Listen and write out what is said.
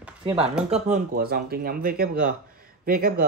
Phiên bản nâng cấp hơn của dòng kính ngắm WG. WG.